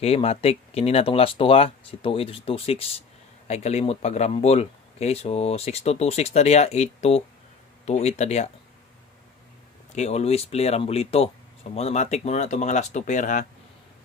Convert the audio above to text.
Okay, matik kini na tong last two ha, si 28 si 26 ay kalimot pag rumble. Okay, so 6226 ta diha, 8228 ta diha. Okay, always play rambulito. So mo matik mo na itong mga last two pair ha.